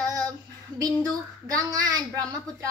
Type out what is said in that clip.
Bindu, Ganga and Brahmaputra.